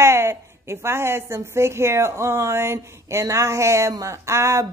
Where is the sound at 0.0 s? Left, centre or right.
Right.